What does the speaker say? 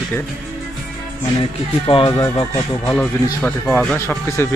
মানে কি কি পাওয়া যায় বা কত ভালো জিনিসপাতি পাওয়া যায় সব কিছু।